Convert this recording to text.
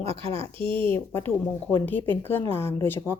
อักขระที่วัตถุมงคลที่เป็นเครื่องรางโดยเฉพาะ